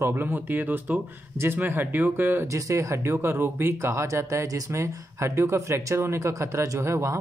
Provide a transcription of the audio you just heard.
Problem होती है दोस्तों, जिसमें जिसे हड्डियों का रोग भी कहा जाता है, जिसमें हड्डियों का फ्रैक्चर होने का खतरा जो है वहाँ।